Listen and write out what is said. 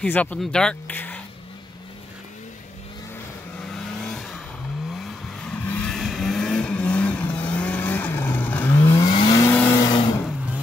He's up in the dark.